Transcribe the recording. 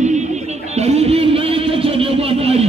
200 nan ita ce ne ba ƙari.